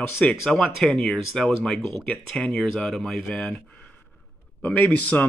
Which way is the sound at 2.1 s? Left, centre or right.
Left.